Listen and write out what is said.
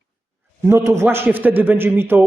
No to właśnie wtedy będzie mi to